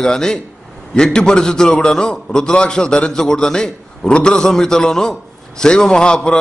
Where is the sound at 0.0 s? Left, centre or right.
Centre.